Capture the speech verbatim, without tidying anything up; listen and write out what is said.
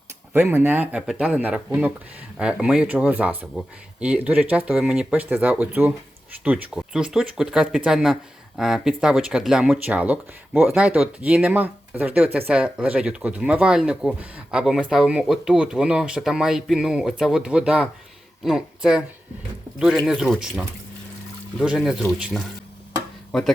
Ви мене питали на рахунок миючого засобу. І дуже часто ви мені пишете за оцю штучку. Цю штучку, така спеціальна підставочка для мочалок. Бо, знаєте, от її нема, завжди оце все лежить от в вмивальнику, або ми ставимо отут, воно ще там має піну, оця от вода. Ну, це дуже незручно. Дуже незручно. Отак.